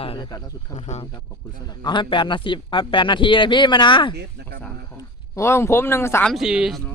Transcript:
บรรยากาศล่าสุดค่ำคืนนี้ครับขอบคุณสำหรับ เอาให้8 นาที8 นาทีเลยพี่มานะ นะครับ สามพอ โอ้ยของผมหนึ่งสามสี่